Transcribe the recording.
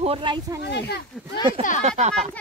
फोहोर रहेछ नि।